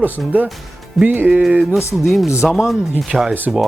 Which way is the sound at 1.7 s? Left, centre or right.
Centre.